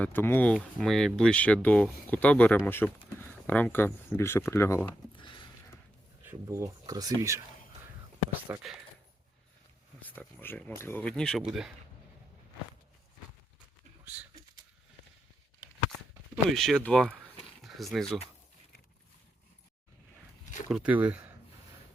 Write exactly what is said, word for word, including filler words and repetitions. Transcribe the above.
Тому ми ближче до кута беремо, щоб рамка більше прилягала. Щоб було красивіше. Ось так. Ось так, може, можливо, видніше буде. Ось. Ну і ще два знизу. Крутили.